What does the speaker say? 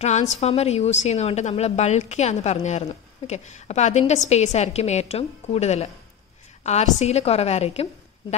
Transformer use ചെയ്യുന്നതുകൊണ്ട് നമ്മൾ ബൾക്കിയാന്ന് പറഞ്ഞായിരുന്നു. ഓക്കെ, അപ്പോൾ അതിന്റെ സ്പേസ് ആയിരിക്കും ഏറ്റവും കൂടുതൽ. RCയിൽ കുറവായിരിക്കും.